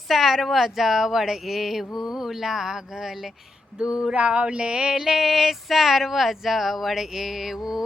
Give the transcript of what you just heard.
सर्व जवळ येऊ लागले, दुरावलेले सर्व जवळ येऊ.